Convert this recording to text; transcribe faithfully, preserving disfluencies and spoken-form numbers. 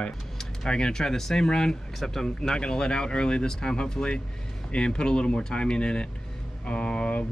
All right, gonna try the same run, except I'm not gonna let out early this time, hopefully, and put a little more timing in it. Uh,